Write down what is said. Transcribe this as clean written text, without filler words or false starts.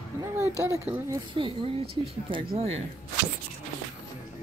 You're not very delicate with your feet, with your teething pegs, are you?